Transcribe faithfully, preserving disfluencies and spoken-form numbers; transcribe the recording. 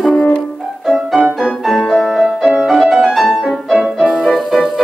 (no speech)